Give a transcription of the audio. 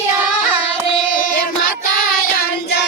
રે માતા.